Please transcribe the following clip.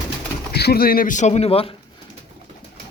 Şurada yine bir sabuni var.